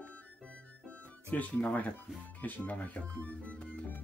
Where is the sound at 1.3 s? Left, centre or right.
Left.